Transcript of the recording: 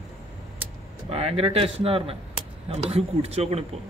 ഭയങ്കര ടേസ്റ്റ് എന്ന് പറഞ്ഞത്. നമുക്ക് കുടിച്ചു നോക്കണം ഇപ്പോൾ.